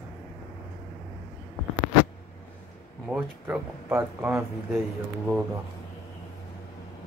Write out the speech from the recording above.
Morto preocupado com a vida aí, o Logan.